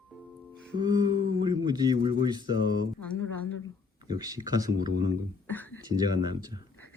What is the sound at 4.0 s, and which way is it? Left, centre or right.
Speech, centre.